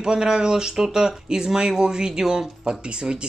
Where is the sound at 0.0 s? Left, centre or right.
Centre.